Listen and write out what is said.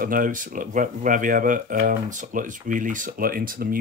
I know sort of like Ravi Abbott sort of like is really sort of like into the